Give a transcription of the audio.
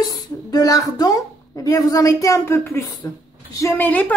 De lardons, eh bien vous en mettez un peu plus. Je mets les pommes.